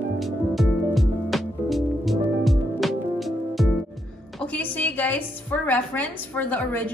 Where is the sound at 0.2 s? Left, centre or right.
Centre.